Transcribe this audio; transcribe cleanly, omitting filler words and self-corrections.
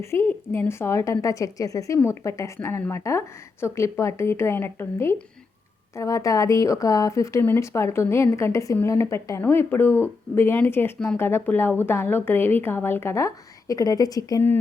నేను సాల్ట్ అంతా చెక్ చేసేసి మూత పెట్టేస్తున్నాను అనమాట. సో క్లిప్ అటు ఇటు అయినట్టుంది. తర్వాత అది ఒక 15 మినిట్స్ పడుతుంది, ఎందుకంటే సిమ్లోనే పెట్టాను. ఇప్పుడు బిర్యానీ చేస్తున్నాం కదా పులావు, దానిలో గ్రేవీ కావాలి కదా. ఇక్కడైతే చికెన్.